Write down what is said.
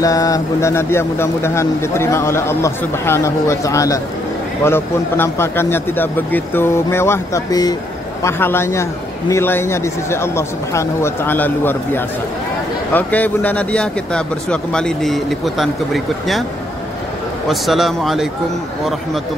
Bunda Nadia mudah-mudahan diterima oleh Allah Subhanahu wa taala. Walaupun penampakannya tidak begitu mewah, tapi pahalanya, nilainya di sisi Allah Subhanahu wa taala luar biasa. Oke, Bunda Nadia, kita bersua kembali di liputan berikutnya. Wassalamualaikum warahmatullahi.